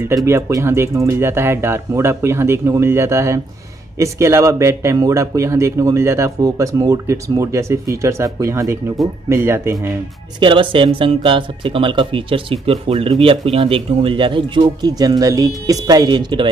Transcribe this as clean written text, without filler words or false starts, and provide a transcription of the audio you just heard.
Filter भी आपको यहाँ देखने को मिल जाता है, डार्क मोड आपको यहाँ देखने को मिल जाता है। इसके अलावा bed time mode आपको यहाँ देखने को मिल जाता है, focus mode, kids mode जैसे फीचर्स आपको यहाँ देखने को मिल जाते हैं। इसके अलावा सैमसंग का सबसे कमाल का feature secure folder भी आपको यहाँ देखने को मिल जाता है, जो कि जनरली इस प्राइस रेंज के डिवाइस।